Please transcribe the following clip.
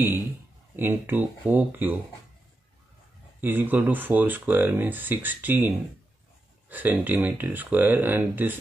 Into OQ is equal to 4 square means 16 centimeter square, and this